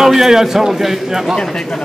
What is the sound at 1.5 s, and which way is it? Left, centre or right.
Speech, left.